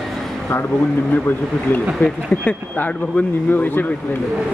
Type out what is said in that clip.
ताट बघून निम्मे पैसे फिटलेले. ताट बघून निम्मे पैसे भेटलेले.